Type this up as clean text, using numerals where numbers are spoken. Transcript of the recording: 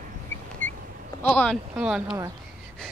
Hold on, hold on, hold on.